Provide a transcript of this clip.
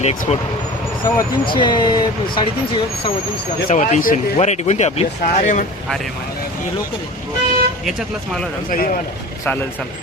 Export? 325, 350, 325. 325. Variety कोणती आपली? अरे मग. अरे मान. हे लोकल. याच्यातलाच माल होता. चालेल चालेल.